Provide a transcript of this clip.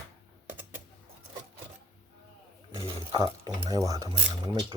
นี่พระตรงไหนวะทำไมยังมันไม่